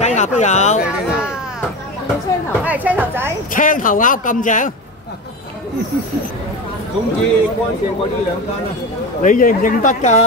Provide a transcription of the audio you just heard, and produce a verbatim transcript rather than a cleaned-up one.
雞鴨都有。青頭係青頭仔。青頭鴨咁正。總之乾淨過呢兩間啦。你認唔認得㗎？